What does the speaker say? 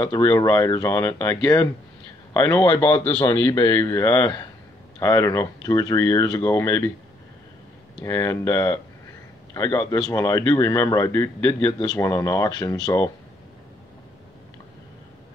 The RealRyders on it. Again, I know I bought this on eBay, I don't know, 2 or 3 years ago maybe. And I got this one. I do remember I did get this one on auction, so.